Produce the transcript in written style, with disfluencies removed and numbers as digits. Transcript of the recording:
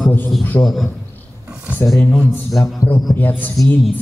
Fost ușor să renunți la propria-ți ființă.